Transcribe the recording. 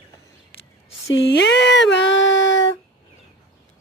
Sierra!